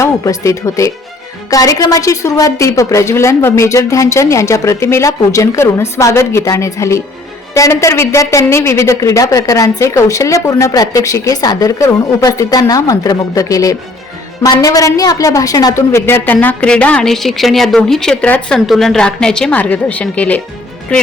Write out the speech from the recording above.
उपस्थित होते. कार्यक्रमाची सुरुवात दीप प्रज्वलन व मेजर ध्यानचंद यांच्या प्रतिमेला पूजन करून स्वागत गीताने झाली. त्यानंतर विद्यार्थ्यांनी विविध क्रीडा प्रकारांचे कौशल्यपूर्ण प्रात्यक्षिके सादर करून उपस्थितांना मंत्रमुग्ध केले. मान्यवरांनी आपल्या भाषणातून विद्यार्थ्यांना क्रीडा आणि शिक्षण या दोन्ही क्षेत्रात संतुलन राखण्याचे मार्गदर्शन केले.